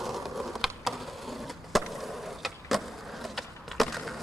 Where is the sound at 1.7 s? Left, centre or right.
Centre.